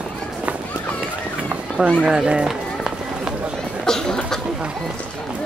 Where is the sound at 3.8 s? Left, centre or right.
Centre.